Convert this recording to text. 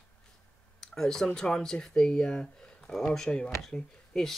Sometimes if the I'll show you actually. It's